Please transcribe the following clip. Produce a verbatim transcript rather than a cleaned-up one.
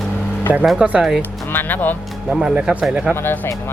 จากนั้นก็ใส่ น้ำมันนะผม น้ำมันเลยครับใส่เลยครับ มันเราจะใส่ประมาณ